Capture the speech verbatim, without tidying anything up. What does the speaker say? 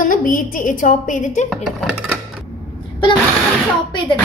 ഒന്ന് ബീറ്റ് ചോപ്പ് ചെയ്തിട്ട് എടുക്കാം. അപ്പോൾ നമുക്ക് ചോപ്പ് ചെയ്തെടുക്കാം.